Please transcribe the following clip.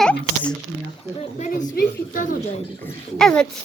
Öğretmen ismi Fitnat Hoca'ydı. Evet.